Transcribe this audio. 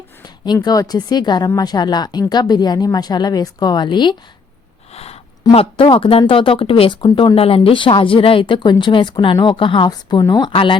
ఇంకా వచ్చేసి గరం మసాలా, ఇంకా బిర్యానీ మసాలా వేసుకోవాలి. మొత్తం ఒకదాని తర్వాత ఒకటి వేసుకుంటూ ఉండాలండి. షాజీరా అయితే కొంచెం వేసుకున్నాను, ఒక హాఫ్ స్పూను. అలా.